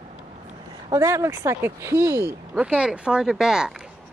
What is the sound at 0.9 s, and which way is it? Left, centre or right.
Speech, right.